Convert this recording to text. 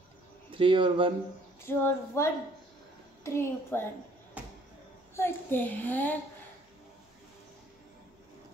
3 और 1। 3 और 1 3 1 होते हैं।